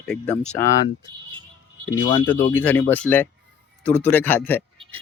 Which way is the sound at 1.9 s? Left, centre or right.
Centre.